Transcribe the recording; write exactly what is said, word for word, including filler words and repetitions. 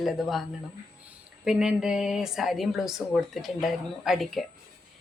നല്ലത് വാങ്ങണം. പിന്നെ എന്റെ സാരിയും ബ്ലൗസും കൊടുത്തിട്ടുണ്ടായിരുന്നു അടിക്കാൻ.